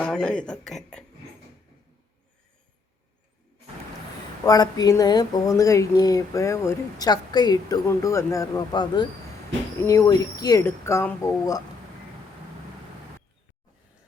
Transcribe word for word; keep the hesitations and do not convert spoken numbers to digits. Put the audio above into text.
ആണ് ഇതൊക്കെ. വളപ്പിൽ നിന്ന് പോന്ന് കഴിഞ്ഞപ്പോൾ ഒരു ചക്ക ഇട്ട് കൊണ്ട് വന്നായിരുന്നു. അപ്പോൾ അത് ഇനി ഒരുക്കിയെടുക്കാൻ പോവുക.